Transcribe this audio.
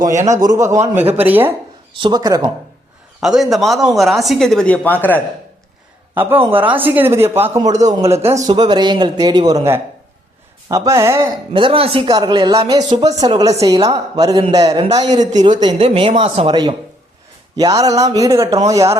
ஏன்னா குரு பகவான் மிகப்பெரிய சுபக்கிரகம். அதுவும் இந்த மாதம் உங்கள் ராசிக்கு அதிபதியை பார்க்குறாரு. அப்போ உங்கள் ராசிக்கு அதிபதியை பார்க்கும் பொழுது உங்களுக்கு சுப விரயங்கள் தேடி வருங்க. அப்போ மிதுனராசிக்காரர்கள் எல்லாமே சுப செலவுகளை செய்யலாம் வருகின்ற 2025 மே மாதம் வரையும். யாரெல்லாம் வீடு கட்டணும், யார்.